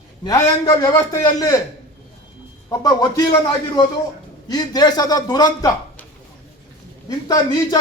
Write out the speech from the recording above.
ನ್ಯಾಯಾಂಗ ವ್ಯವಸ್ಥೆಯಲ್ಲಿ ಒಬ್ಬ ವಕೀಲನಾಗಿರುವುದು ಈ ದೇಶದ ದುರಂತ. ಇಂಥ ನೀಚ.